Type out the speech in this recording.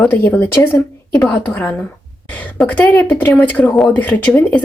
Є величезним і багатогранним. Бактерії підтримують кругообіг речовин і